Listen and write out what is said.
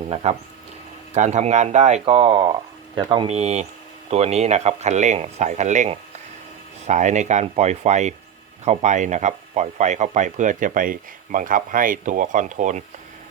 นะครับ การทำงานได้ก็จะต้องมีตัวนี้นะครับคันเร่งสายคันเร่ง สายในการปล่อยไฟเข้าไปนะครับ ปล่อยไฟเข้าไปเพื่อจะไปบังคับให้ตัว control